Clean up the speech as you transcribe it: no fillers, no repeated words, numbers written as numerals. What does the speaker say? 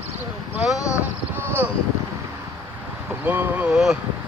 అమ్మా. అమ్మా.